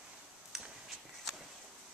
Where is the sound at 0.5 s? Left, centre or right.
Centre.